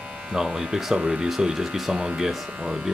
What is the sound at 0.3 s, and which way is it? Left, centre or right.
Speech, centre.